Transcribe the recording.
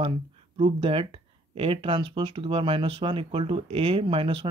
1. Prove that A transpose to the power minus 1 equal to A minus 1.